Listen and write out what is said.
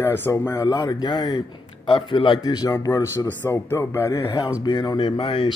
So, man, a lot of game, I feel like this young brother should have soaked up by that house being on that main.